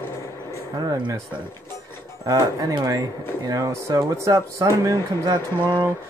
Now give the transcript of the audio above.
How did I miss that? Anyway, you know, so what's up? Sun and Moon comes out tomorrow.